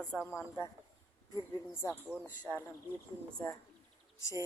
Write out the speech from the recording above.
Zamanda birbirimize konuşalım, birbirimize şey.